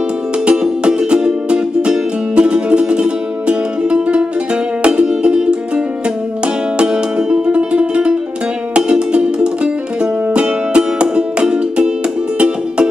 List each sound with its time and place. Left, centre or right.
0.5 s music: centre
6.8 s music: centre